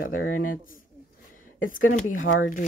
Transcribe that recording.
Other, and it's going to be hard to